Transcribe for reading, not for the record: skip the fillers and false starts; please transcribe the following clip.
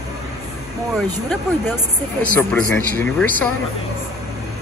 Amor, jura por Deus que você fez É seu presente de aniversário.